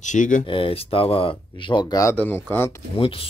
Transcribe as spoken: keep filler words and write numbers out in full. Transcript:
Antiga, é, estava jogada num canto, muito